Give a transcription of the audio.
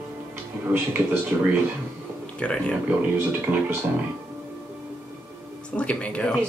Maybe we should get this to Reed. Good idea. Might be able to use it to connect with Sammy. Look at me go.